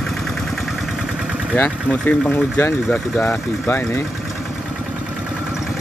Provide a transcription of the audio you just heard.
Ya, musim penghujan juga sudah tiba ini.